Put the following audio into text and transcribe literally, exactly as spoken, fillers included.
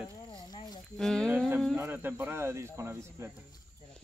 Mm. No era temporada de ir con la bicicleta.